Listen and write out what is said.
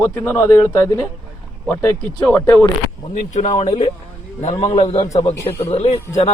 ಅವತ್ತಿಂದನೂ ಅದೇ ಹೇಳ್ತಾ ಇದ್ದೀನಿ, ಹೊಟ್ಟೆ ಕಿಚ್ಚು ಹೊಟ್ಟೆ ಉರಿ. ಮುಂದಿನ ಚುನಾವಣೆಯಲ್ಲಿ ನೆಲಮಂಗಲ ವಿಧಾನಸಭಾ ಕ್ಷೇತ್ರದಲ್ಲಿ ಜನ.